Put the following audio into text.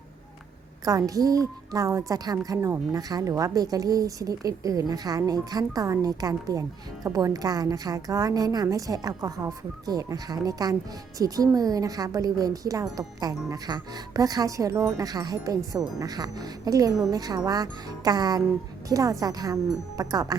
ก่อนที่เราจะทำขนมนะคะ หรือว่าเบเกอรี่ชนิดอื่นๆนะคะ ในขั้นตอนในการเปลี่ยนกระบวนการนะคะ ก็แนะนำให้ใช้แอลกอฮอล์ food grade นะคะ ในการฉีดที่มือนะคะ บริเวณที่เราตกแต่งนะคะ เพื่อฆ่าเชื้อโรคนะคะให้เป็นศูนย์นะคะ นักเรียนรู้ไหมคะว่าการที่เราจะทำประกอบอา